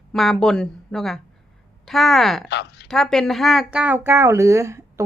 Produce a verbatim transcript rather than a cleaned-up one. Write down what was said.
มาบนเนาะค่ะ ถ้า ครับ ถ้าเป็นห้าเก้าเก้าหรือตรง